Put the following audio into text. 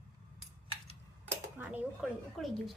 પાણી ઉકળી ગયું છે.